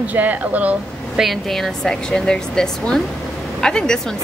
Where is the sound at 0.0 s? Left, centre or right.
Right.